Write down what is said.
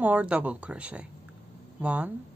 More double crochet. 1,